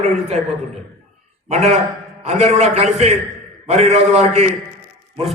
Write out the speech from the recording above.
పిలిస్తే అయిపోతుండే. మండల అందరూ కూడా కలిసి మరి ఈరోజు వారికి.